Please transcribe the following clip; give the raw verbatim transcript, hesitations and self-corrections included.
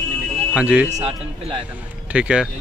हाँ जी, साटन पे लाया था मैं। ठीक है।